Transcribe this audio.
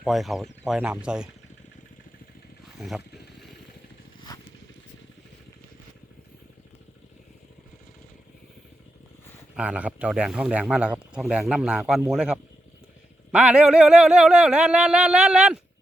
ปล่อยเขาปล่อยน้ำใส่ นะครับ มาแล้วครับเจ้าแดงท้องแดงมาแล้วครับท้องแดงน้ำหนาก้อนหมูเลยครับ มาเร็วเร็วเร็วเร็วเร็วแลนแลนแลนแลนแลน